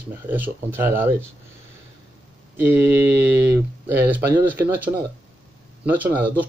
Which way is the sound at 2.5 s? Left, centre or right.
Centre.